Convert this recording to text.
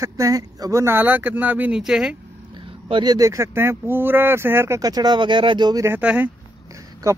सकते हैं वो नाला कितना अभी नीचे है। और ये देख सकते हैं पूरा शहर का कचरा वगैरह जो भी रहता है।